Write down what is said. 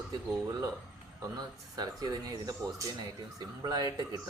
ഗൂഗിളിലോ ഒന്ന് സെർച്ച് ചെയ്ത് കഴിഞ്ഞാൽ ഇതിന്റെ പോസിറ്റീവ് നെഗറ്റീവും സിമ്പിളായിട്ട് കിട്ടും.